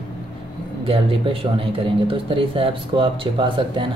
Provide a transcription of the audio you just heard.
Gallery पे show नहीं करेंगे। तो इस तरीके से ऐप्स को आप छिपा सकते हैं।